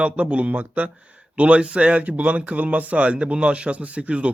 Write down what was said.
Altında bulunmakta. Dolayısıyla eğer ki buranın kırılması halinde bunun aşağısında 890.